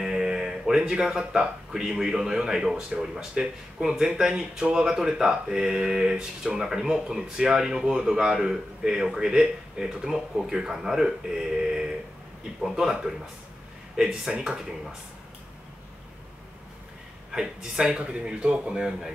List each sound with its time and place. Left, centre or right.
0.0 s speech: centre
17.3 s speech: centre